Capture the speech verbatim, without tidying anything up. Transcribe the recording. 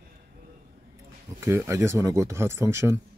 Okay, I just want to go to heart function.